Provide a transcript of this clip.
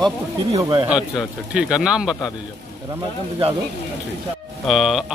अब तो फ्री हो गए हैं। अच्छा अच्छा, ठीक है, नाम बता दीजिए। रमाकांत यादव। ठीक।